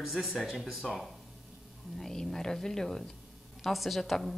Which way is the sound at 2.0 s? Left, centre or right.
Centre.